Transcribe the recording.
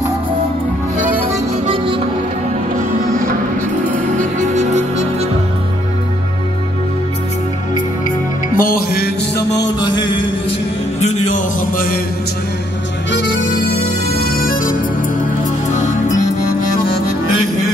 ما هیچ زمانه هیچ، دنیا همه هیچ.